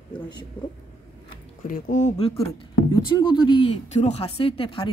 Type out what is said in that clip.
이런 식으로. 그리고 물그릇. 이 친구들이 들어갔을 때 발이